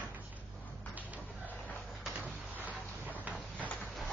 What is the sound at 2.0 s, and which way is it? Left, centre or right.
Vehicle, centre.